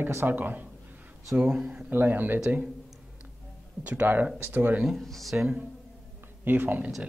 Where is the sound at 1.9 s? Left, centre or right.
Right.